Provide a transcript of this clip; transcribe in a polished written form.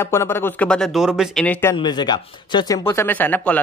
करना पड़ेगा, उसके बाद 2 रुपीज इंस्टेंट मिल जाएगा। सो सिंपल से मैं साइन अप कर।